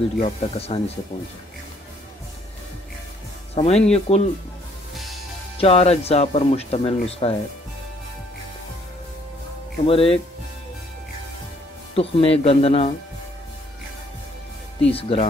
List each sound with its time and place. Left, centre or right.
0.2 s speech: left
3.5 s speech: left
5.6 s speech: left
9.8 s speech: left
11.9 s speech: left
14.9 s speech: left